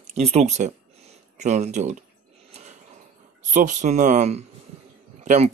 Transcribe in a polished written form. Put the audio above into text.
Инструкция. Что нужно делать? Собственно, прямо.